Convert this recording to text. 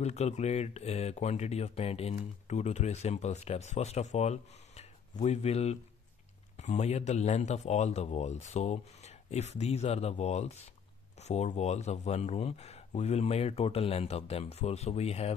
Will calculate quantity of paint in 2 to 3 simple steps. First of all, we will measure the length of all the walls. So if these are the walls, 4 walls of one room, we will measure total length of them. So we have